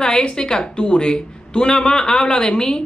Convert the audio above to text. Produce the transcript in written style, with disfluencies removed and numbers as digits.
Este capture. Tú nada más habla de mí.